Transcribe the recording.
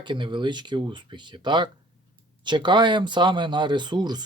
І невеличкі успіхи, так? Чекаємо саме на ресурс.